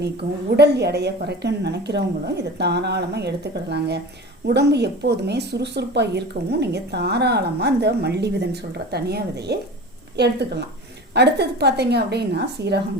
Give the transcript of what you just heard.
நீக்கும். உடல் எடையை குறைக்கணும்னு நினைக்கிறவங்களும் இதை தாராளமாக எடுத்துக்கிடலாங்க. உடம்பு எப்போதுமே சுறுசுறுப்பாக இருக்கவும் நீங்கள் தாராளமாக இந்த மல்லி விதைன்னு சொல்கிற தனியாக விதையை எடுத்துக்கலாம். அடுத்தது பார்த்தீங்க அப்படின்னா சீரகம்.